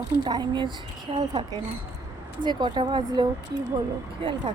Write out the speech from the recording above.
তখন টাইমের খেয়াল থাকে না যে কটা বাজলো, কী হলো, খেয়াল থাকে।